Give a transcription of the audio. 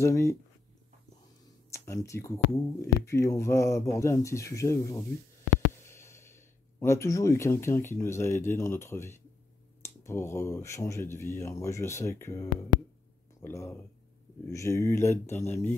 Amis, un petit coucou, et puis on va aborder un petit sujet aujourd'hui. On a toujours eu quelqu'un qui nous a aidés dans notre vie pour changer de vie. Moi je sais que voilà, j'ai eu l'aide d'un ami.